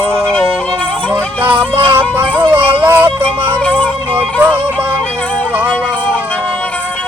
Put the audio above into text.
મોટા બાપા વાલા, તમારો મોટો બાને વાલા.